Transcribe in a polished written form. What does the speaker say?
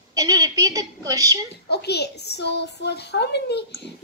Can you repeat the question? Okay, so for how many